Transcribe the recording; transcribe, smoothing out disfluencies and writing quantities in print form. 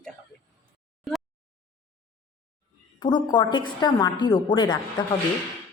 হবে। পুরো কর্টেক্সটা মাটির ওপরে রাখতে হবে।